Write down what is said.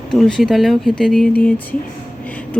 তুলসী তলেও খেতে দিয়ে দিয়েছি।